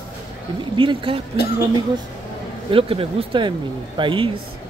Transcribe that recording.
Y miren cada pueblo, amigos. Es lo que me gusta de mi país.